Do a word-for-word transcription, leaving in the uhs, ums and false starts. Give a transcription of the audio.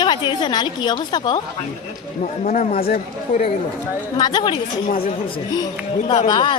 বাঁচিয়ে গেছে, নাহলে কি অবস্থা কো? মা- মানে মাঝে পড়ে গেল। মাঝে পড়ে গেছে। মাঝে পড়ছে। বাবা।